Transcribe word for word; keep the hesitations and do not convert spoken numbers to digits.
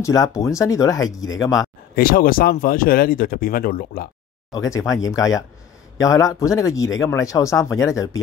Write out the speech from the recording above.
跟住啦，本身呢度咧係二嚟噶嘛，你抽個三分一出去咧，呢度就變翻做六啦。OK，剩翻二 m 加一，又係啦，本身呢個二嚟噶嘛，你抽三分一咧就變。